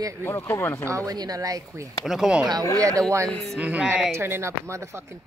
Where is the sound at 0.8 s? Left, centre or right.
Right.